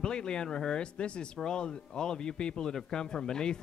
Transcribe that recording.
Completely unrehearsed. This is for all of you people that have come from beneath